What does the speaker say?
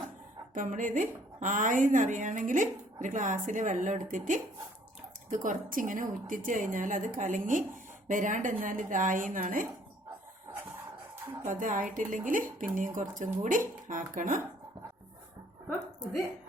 അപ്പം നമ്മളിത് ആയെന്നറിയുകയാണെങ്കിൽ ഒരു ഗ്ലാസ്സിൽ വെള്ളം എടുത്തിട്ട് ഇത് കുറച്ചിങ്ങനെ ഉറ്റിച്ച് കഴിഞ്ഞാൽ അത് കലങ്ങി വരാണ്ടെന്നാൽ ഇതായി എന്നാണ്. അപ്പം അതായിട്ടില്ലെങ്കിൽ പിന്നെയും കുറച്ചും കൂടി ആക്കണം. അപ്പം ഇത്.